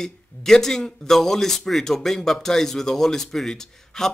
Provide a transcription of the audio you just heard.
Getting the Holy Spirit or being baptized with the Holy Spirit